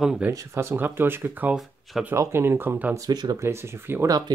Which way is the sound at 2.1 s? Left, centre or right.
Right.